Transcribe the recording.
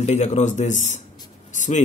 Voltage across this switch.